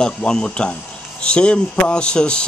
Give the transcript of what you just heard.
One more time. Same process.